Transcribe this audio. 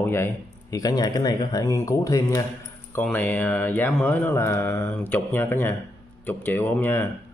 Vậy thì cả nhà cái này có thể nghiên cứu thêm nha. Con này giá mới nó là chục nha cả nhà, chục triệu không nha.